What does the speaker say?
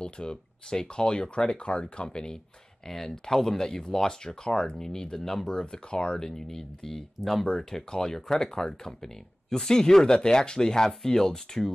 To say, call your credit card company and tell them that you've lost your card and you need the number of the card and you need the number to call your credit card company. You'll see here that they actually have fields to